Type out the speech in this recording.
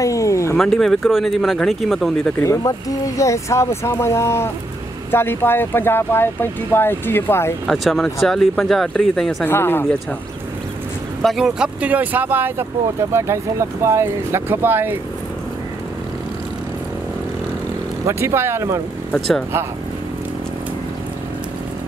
منڊي ۾ وڪرو هن جي معنيٰ گهڻي قيمت هوندي تقريبن؟ منڊي جي حساب سان معنيٰ 40 پائي، 50 پائي، 35 پائي، 30 پائي. اڇا، معنيٰ 40، 50، 30 تائين اسان کي ملي ويندي. اڇا. باقي هن کپت جو حساب آهي ته پوءِ ته 200-250 لک به آهي، لک به آهي، وٺي پيا آهن ماڻهو. اڇا. ها.